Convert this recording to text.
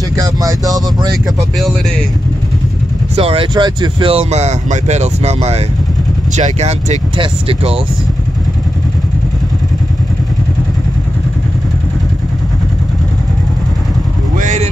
Check out my double brake capability. Sorry, I tried to film my pedals, not my gigantic testicles. The waiting.